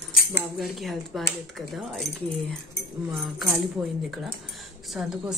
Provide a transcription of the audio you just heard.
బాబుగారికి health బాగాలేదు కదా, వాడికి కాలిపోయింది ఇక్కడ. సో అందుకోసం.